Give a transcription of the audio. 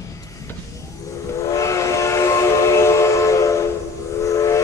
(no speech)